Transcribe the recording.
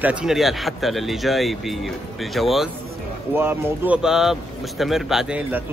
30 ريال حتى للي جاي بجواز. وموضوع بقى مستمر بعدين.